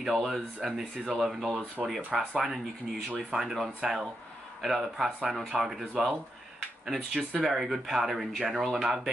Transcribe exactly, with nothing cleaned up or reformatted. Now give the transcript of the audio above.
Dollars and this is eleven dollars forty at Priceline, and you can usually find it on sale at either Priceline or Target as well. And it's just a very good powder in general, and I've been